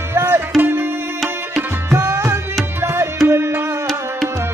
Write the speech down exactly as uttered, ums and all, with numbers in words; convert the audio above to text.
یار نه وي، تا وي پلار والله.